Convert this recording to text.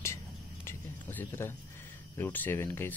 ठीक है। उसी तरह √7 का।